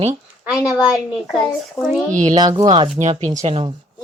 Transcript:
ఆయన వారిని కలుసుకుని ఇలాగూ ఆజ్ఞాపించెను.